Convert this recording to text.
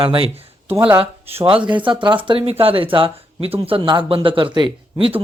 नाही. तुम्हाला श्वास घ्यायचा त्रास तरी मी का द्यायचा? मी तुमचं नाक बंद करते. मी.